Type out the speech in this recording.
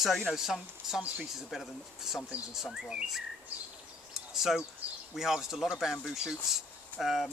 So, you know, some species are better than for some things and some for others. So we harvest a lot of bamboo shoots.